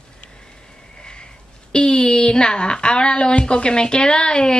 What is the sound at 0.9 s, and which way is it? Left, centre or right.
Speech, left.